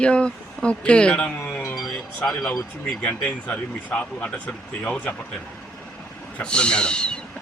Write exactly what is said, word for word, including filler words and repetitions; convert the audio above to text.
అయ్యో, okay. Madam, sir ఇలా వచ్చి మీ గంట అయింది సార్, మీ షాపు అడ్రస్ అడిగితే ఎవరు చెప్పట్లేదు, చెప్పరు మేడం.